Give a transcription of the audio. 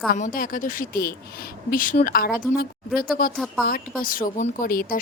কামদা একাদশীতে বিষ্ণুর আরাধনা, ব্রতকথা পাঠ বা শ্রবণ করে তার।